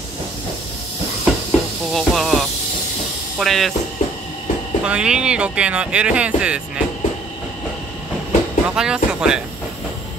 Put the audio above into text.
これです。この225系の L 編成ですね。わかりますかこれ。